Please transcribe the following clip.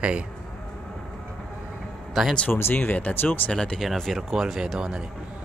Hei tah hian chhum zing ve ta chuk sela ti hian a vir kual ve dawn a ni.